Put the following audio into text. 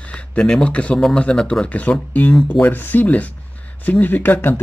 Tenemos que son normas de natural que son incoercibles. Significa que ante